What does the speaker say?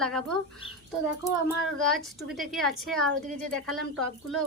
লাগাবো। তো দেখো আমার গাছ টুকিটাকি আছে, আর ওদিকে যে দেখালাম টবগুলো,